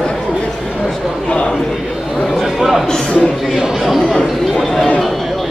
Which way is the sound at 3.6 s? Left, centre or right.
Centre.